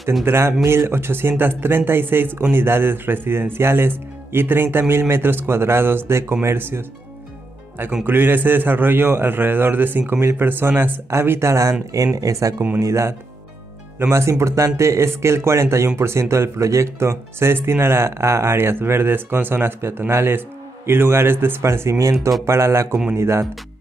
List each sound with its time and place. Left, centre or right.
0.2 s a man's voice: right
8.0 s a man's voice: right
11.1 s speech: right
12.2 s speech: right
12.7 s speech: right
14.4 s speech: right